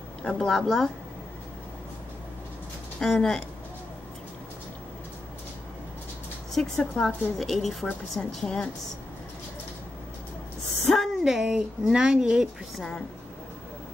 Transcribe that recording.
A blah blah. And at 6 o'clock is 84% chance. Sunday, 98%.